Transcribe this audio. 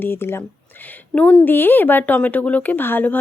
দিয়ে দিলাম। নুন দিয়ে এবার টমেটোগুলোকে ভালোভাবে।